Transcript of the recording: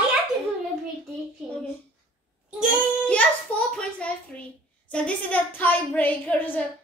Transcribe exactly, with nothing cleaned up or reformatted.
I have to do the predictions. Okay. Yay! He has four points, I have three. So this is a tiebreaker. So.